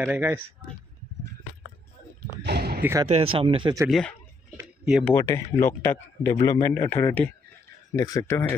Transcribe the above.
अरे गाइस दिखाते हैं सामने से, चलिए। ये बोट है लोकटक डेवलपमेंट अथॉरिटी, देख सकते हो।